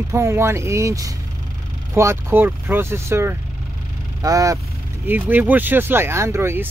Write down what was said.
1.1 inch quad core processor. It works just like Android. It's